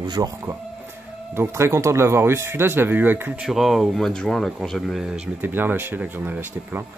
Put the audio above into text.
Genre quoi. Donc très content de l'avoir eu. Celui-là, je l'avais eu à Cultura au mois de juin, là, quand je m'étais bien lâché, là, que j'en avais acheté plein.